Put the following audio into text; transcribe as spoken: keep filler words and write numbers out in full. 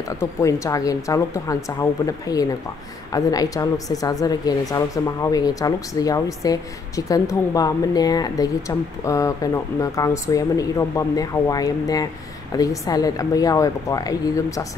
ꯑꯇꯣꯞꯄ ꯑꯣꯏꯅ ꯆꯥꯒꯦꯅ ꯆꯥꯂꯣꯛꯇꯣ ꯍꯥꯟꯅ ꯆꯥꯍꯧꯕꯅ ꯐꯩꯌꯦꯅꯀꯣ꯫ ꯑꯗꯨꯅ ꯑꯩ ꯆꯥꯂꯣꯛꯁꯦ ꯆꯥꯖꯔꯒꯦꯅ ꯆꯥꯂꯣꯛꯁꯦ ꯃꯍꯥꯎ ꯌꯦꯡꯉꯦ꯫ ꯆꯥꯂꯣꯛꯁꯤꯗ ꯌꯥꯎꯔꯤꯁꯦ ꯆꯤꯀꯟ ꯊꯣꯡꯕ ꯑꯃꯅꯦ, ꯑꯗꯒꯤ ꯀꯩꯅꯣ ꯀꯥꯡꯁꯣꯏ ꯑꯃꯅꯦ, ꯏꯔꯣꯝꯕ ꯑꯃꯅꯦ, ꯍꯋꯥꯏ ꯑꯃꯅꯦ, ꯑꯗꯒꯤ ꯁꯦꯂꯦꯠ ꯑꯃ ꯌꯥꯎꯋꯦꯕꯀꯣ꯫ ꯑꯩꯗꯤ ꯑꯗꯨꯝ ꯆꯥꯁꯤꯜ꯫